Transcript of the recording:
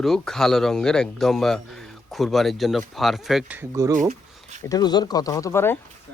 গরু কালো রঙের, একদম কুরবানির জন্য পারফেক্ট গরু। এটার ওজন কত হতে পারে?